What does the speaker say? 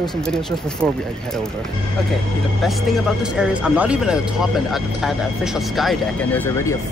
Some videos first before we head over. Okay, the best thing about this area is I'm not even at the top and at the official Skydeck, and there's already a